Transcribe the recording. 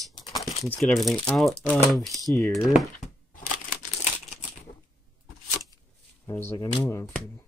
Let's get everything out of here. I was like, I know.